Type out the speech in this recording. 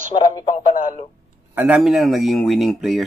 Marami pang panalo. Ang dami nang naging winning players.